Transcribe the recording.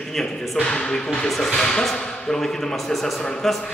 Čiupinėti, tiesiog laikau tiesias rankas ir laikydamas tiesias rankas.